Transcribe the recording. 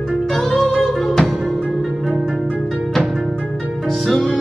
Over me. Some.